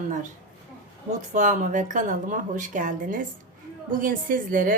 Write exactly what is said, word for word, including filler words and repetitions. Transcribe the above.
Mutfağıma ve kanalıma hoş geldiniz. Bugün sizlere